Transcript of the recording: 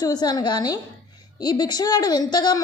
చూశాను కానీ ఈ భిక్షగాడు వింతగా.